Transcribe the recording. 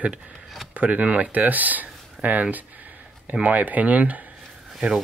Could put it in like this, and in my opinion, it'll